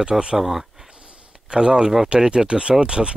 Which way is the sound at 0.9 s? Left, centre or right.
Right.